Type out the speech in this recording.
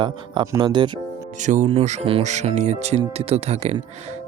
আপনাদের যৌন সমস্যা নিয়ে চিন্তিত থাকেন।